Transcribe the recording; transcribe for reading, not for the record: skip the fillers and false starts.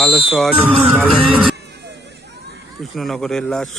ভালো শট, ভালো কৃষ্ণনগরের লাস্ট।